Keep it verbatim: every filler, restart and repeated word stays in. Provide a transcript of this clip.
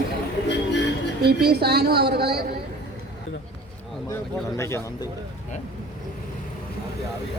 P P Sanu അവർകളെ. നന്ദയ്ക്ക് നന്ദി.